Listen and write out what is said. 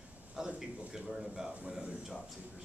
Other people could learn about what other job seekers